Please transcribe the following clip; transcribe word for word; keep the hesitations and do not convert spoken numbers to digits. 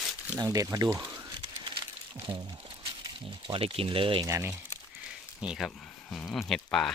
นั่งเด็ดมาดู โอ้โห นี่พอได้กินเลยงานนี้ นี่ครับหืมเห็ดป่า